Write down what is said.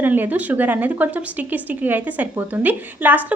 లేదు, షుగర్ అనేది కొంచెం స్టిక్కీ స్టిక్కీగా అయితే సరిపోతుంది. లాస్ట్లో.